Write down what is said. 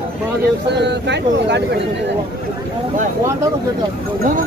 काय गाडी भेटेल?